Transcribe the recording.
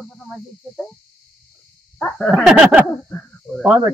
Πάντα.